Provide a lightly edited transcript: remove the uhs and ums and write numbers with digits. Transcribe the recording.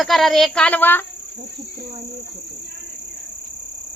करा रे कालवा. चित्रवाणी एक होतो.